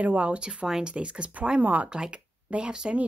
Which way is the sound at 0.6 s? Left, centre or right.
Centre.